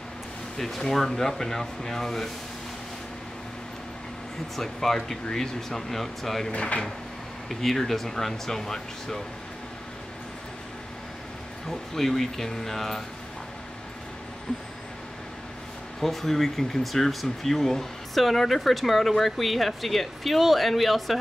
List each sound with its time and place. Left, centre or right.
0.6 s speech: centre
4.6 s speech: centre
6.5 s speech: left
7.4 s speech: centre
11.6 s speech: centre
16.0 s speech: centre